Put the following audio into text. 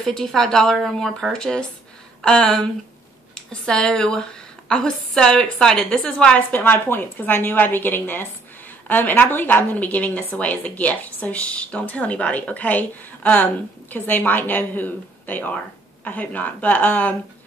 $55 or more purchase. So I was so excited. This is why I spent my points, because I knew I'd be getting this. And I believe I'm going to be giving this away as a gift. So shh, don't tell anybody, okay? Because they might know who they are. I hope not. But